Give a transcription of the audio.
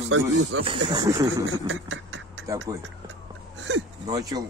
Союзов. Такой. Ну о чем?